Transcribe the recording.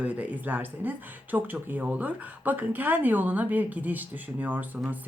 Da izlerseniz çok çok iyi olur. Bakın, kendi yoluna bir gidiş düşünüyorsunuz.